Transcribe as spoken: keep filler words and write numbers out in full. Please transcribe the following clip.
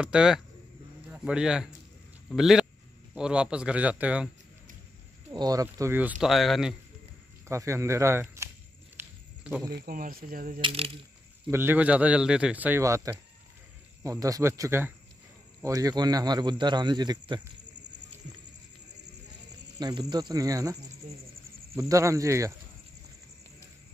करते हुए बढ़िया है बिल्ली, और वापस घर जाते हुए हम। और अब तो व्यूज़ तो आएगा नहीं, काफ़ी अंधेरा है। तो बिल्ली को मार से ज़्यादा जल्दी थी, बिल्ली को ज़्यादा जल्दी थी, सही बात है। और दस बज चुके हैं। और ये कौन है? हमारे बुद्धा राम जी दिखते हैं। नहीं बुद्धा तो नहीं है ना, बुद्धा राम जी है क्या?